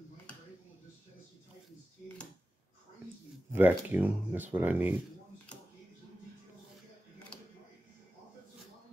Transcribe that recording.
Vacuum, that's what I need.